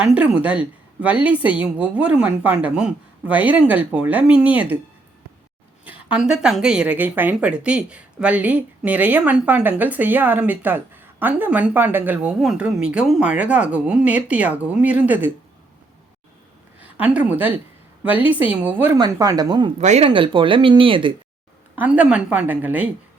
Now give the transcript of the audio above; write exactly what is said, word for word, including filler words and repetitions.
அன்று முதல் வள்ளி செய்யும் ஒவ்வொரு மண்பாண்டமும் வைரங்கள் போல மின்னியது. அந்த தங்க இறகை பயன்படுத்தி வள்ளி நிறைய மண்பாண்டங்கள் செய்ய ஆரம்பித்தாள். அந்த மண்பாண்டங்கள் ஒவ்வொன்றும் மிகவும் அழகாகவும் நேர்த்தியாகவும் இருந்தது. அன்று முதல் வள்ளி செய்யும் ஒவ்வொரு மண்பாண்டமும் வைரங்கள் போல மின்னியது. அந்த மண்பாண்டங்களை.